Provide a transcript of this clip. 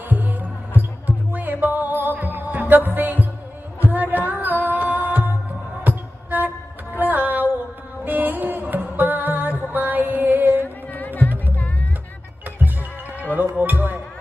ช่วยบอกกับสิ่งพระรา นัดกล่าวนี้มาทำไม ตัวลูกผมด้วย